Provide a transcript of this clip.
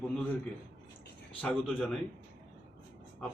বন্ধুদেরকে স্বাগত জানাই।